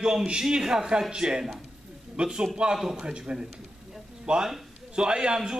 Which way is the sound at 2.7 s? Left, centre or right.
Centre.